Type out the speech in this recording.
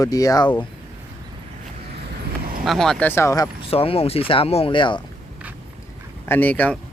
เดียว มาหอดแต่เช้าครับ2 โมง4 3 โมงแล้ว อันนี้ก็